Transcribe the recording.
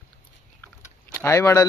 Hi ಮಾಡಲ್ಲಿ.